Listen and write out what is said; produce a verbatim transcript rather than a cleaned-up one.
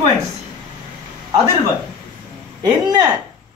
Frequency, அதிர்வெண் என்ன?